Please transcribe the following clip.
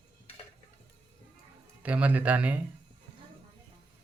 त्यामधले दाणे.